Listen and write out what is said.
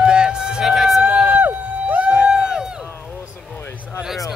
Best. Pancakes and Milo. Sweet, mate. Oh, awesome, boys. Unreal.